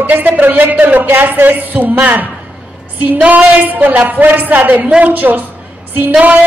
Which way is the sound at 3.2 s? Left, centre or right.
Right.